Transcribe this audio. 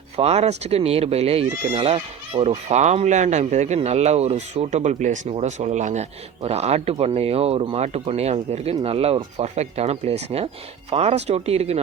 ஃபாரஸ்ட்டுக்கு நியர்பைலே இருக்கனால ஒரு farm land அமைப்பதற்கு நல்ல ஒரு சூட்டபிள் பிளேஸ்னு கூட சொல்லலாங்க. ஒரு ஆட்டு பண்ணையோ ஒரு மாட்டு பண்ணையோ அமைப்பதற்கு நல்ல ஒரு பர்ஃபெக்டான பிளேஸுங்க. ஃபாரஸ்ட் ஒட்டி.